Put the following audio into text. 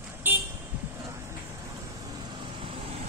(no speech)